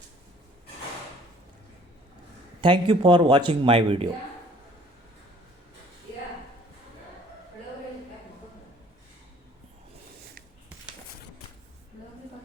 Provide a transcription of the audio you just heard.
Thank you for watching my video.